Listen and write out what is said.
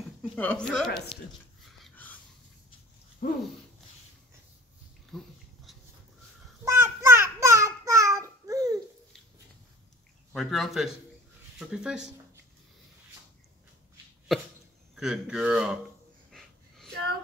What was that? Preston. Wipe your own face. Wipe your face. Good girl. Go.